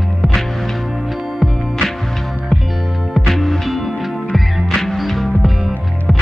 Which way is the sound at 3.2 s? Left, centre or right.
Centre.